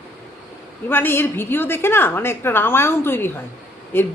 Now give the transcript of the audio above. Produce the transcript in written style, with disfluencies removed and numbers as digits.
মানে এর ভিডিও দেখে না মানে একটা রামায়ণ তৈরি হয়। এর।